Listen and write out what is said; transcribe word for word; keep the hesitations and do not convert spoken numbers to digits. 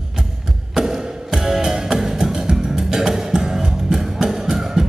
(no speech)